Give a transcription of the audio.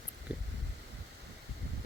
Okay.